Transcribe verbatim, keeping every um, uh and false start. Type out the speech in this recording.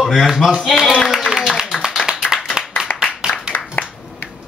お願いします。イエーイ。